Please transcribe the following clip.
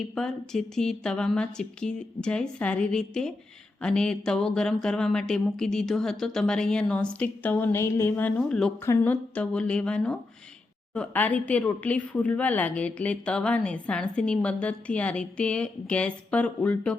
પર, જેથી તવામાં ચીપકી જાય સારી રીતે. અને તવો ગરમ કરવા માટે મૂકી દીધો હતો. તમારે અહીંયા નોનસ્ટિક તવો નહીં લેવાનો, લોખંડનો જ તવો લેવાનો. તો આ રીતે રોટલી ફૂલવા લાગે એટલે તવાને સાણસીની મદદથી આ રીતે ગેસ પર ઉલટો.